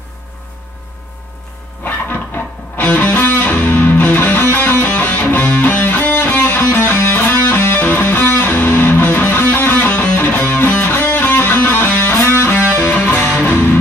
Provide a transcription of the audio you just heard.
(no speech)